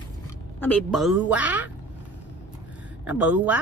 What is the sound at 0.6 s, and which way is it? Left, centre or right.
Speech, centre.